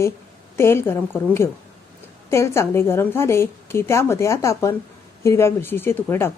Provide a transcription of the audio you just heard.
तेल गरम करून घेऊ. तेल चांगले गरम झाले की त्यामध्ये आता आपण हिरव्या मिरचीचे तुकडे टाकू.